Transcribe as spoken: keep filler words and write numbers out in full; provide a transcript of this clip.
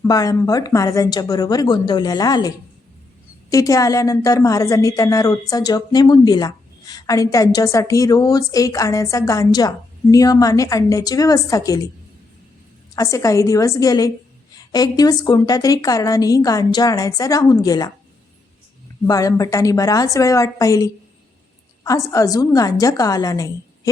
बाळंभट महाराजांच्या बरोबर गोंदवल्याला आले. तिथे आल्यानंतर महाराजांनी त्यांना रोजचा जप नेमून दिला आणि त्यांच्यासाठी रोज एक आण्याचा गांजा नियमाने आणण्याची व्यवस्था केली. असे काही दिवस गेले. एक दिवस कोणत्या तरी कारणाने गांजा आणायचा राहून गेला. बाळंभटांनी बराच वेळ वाट पाहिली. आज अजून गांजा का आला नाही? हे.